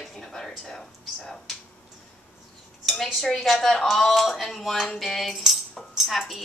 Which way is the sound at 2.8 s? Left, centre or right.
Centre.